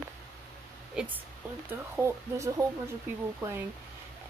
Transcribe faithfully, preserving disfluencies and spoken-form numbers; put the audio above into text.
It's like the whole, there's a whole bunch of people playing.